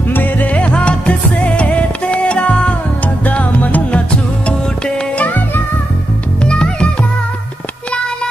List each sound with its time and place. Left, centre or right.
0.1 s music: left
4.1 s music: centre
5.1 s music: left
6.4 s music: centre